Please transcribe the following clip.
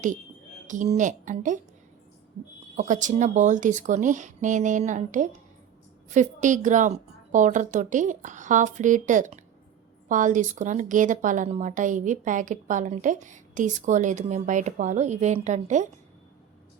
గిన్నె అంటే ఒక చిన్న బౌల్ తీసుకొని నేనేంటంటే 50 గ్రామ్ పౌడర్ తోటి హాఫ్ లీటర్ పాలు తీసుకున్నాను. గేదె పాలు అనమాట ఇవి. ప్యాకెట్ పాలు అంటే తీసుకోలేదు మేము, బయట పాలు. ఇవేంటంటే.